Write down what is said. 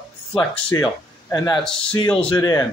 Flex Seal, and that seals it in.